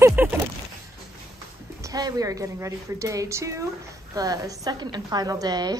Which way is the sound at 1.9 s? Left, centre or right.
Centre.